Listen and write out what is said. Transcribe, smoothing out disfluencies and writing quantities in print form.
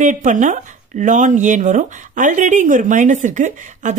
பண்ணால் லான் ஏன்னு வரும். ஆல்ரெடி இங்கே ஒரு மைனஸ் இருக்குது, அதை.